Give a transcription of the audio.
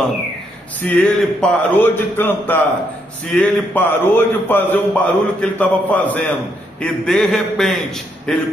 Se ele parou de cantar, se ele parou de fazer um barulho que ele estava fazendo e de repente ele